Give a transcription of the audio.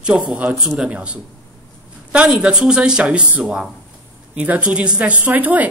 就符合猪的描述。当你的出生小于死亡，你的族群是在衰退。